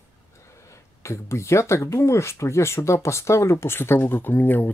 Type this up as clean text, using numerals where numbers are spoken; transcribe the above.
Как бы я так думаю, что я сюда поставлю после того, как у меня вот